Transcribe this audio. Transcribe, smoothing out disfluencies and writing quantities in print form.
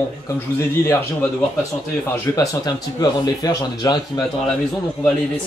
Comme je vous ai dit, les RG, on va devoir patienter, enfin je vais patienter un petit peu avant de les faire, j'en ai déjà un qui m'attend à la maison, donc on va les laisser.